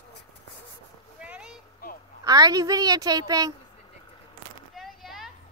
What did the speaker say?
Ready? Already videotaping.